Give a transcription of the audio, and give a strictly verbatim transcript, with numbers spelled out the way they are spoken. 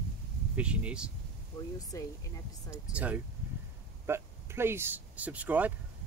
Fishing is. Well, you'll see in episode two. Two. But please subscribe.